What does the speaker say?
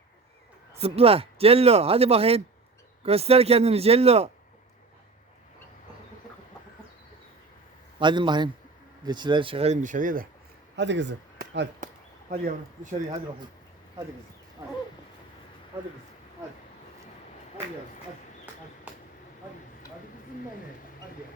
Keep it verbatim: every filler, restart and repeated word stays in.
Zıpla. Cello hadi bakayım. Göster kendini Cello. Hadi bakayım. Keçileri çıkarayım dışarıya da. Hadi kızım. Hadi. Hadi yavrum dışarıya hadi bakayım. Hadi kızım. Hadi. Hadi kızım. Hadi. Hadi yavrum. Hadi. Hadi. Hadi kızım. Hadi kızım benim. Hadi.